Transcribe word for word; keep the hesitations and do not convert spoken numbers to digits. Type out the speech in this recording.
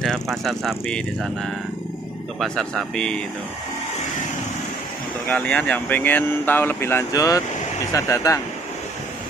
Ada pasar sapi di sana, ke pasar sapi itu. Untuk kalian yang pengen tahu lebih lanjut bisa datang.